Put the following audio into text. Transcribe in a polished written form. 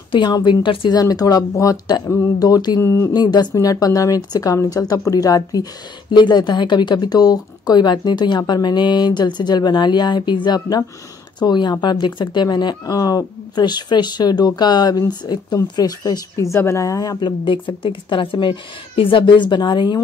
तो यहाँ winter season में थोड़ा बहुत 2-3 नहीं 10 मिनट 15 मिनट से काम नहीं चलता, पूरी रात भी ले लेता है कभी कभी, तो कोई बात नहीं। तो यहाँ पर मैंने जल्द से जल्द बना लिया है पिज़्ज़ा अपना। तो यहाँ पर आप देख सकते हैं मैंने fresh fresh dough का मीन्स एकदम fresh fresh pizza बनाया है। आप लोग देख सकते हैं किस तरह से मैं पिज़्ज़ा बेस बना रही हूँ।